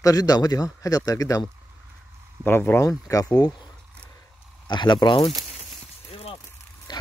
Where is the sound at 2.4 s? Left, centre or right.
Left.